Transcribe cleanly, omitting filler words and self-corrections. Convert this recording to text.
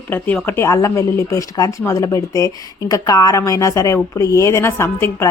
ప్రతి ఒక్కటి అల్లం వెల్లుల్లి పేస్ట్ కాంచి మొదలు పెడితే ఇంకా కారం అయినా సరే, ఉప్పులు ఏదైనా సంథింగ్.